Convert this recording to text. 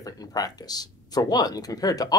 In practice. For one, compared to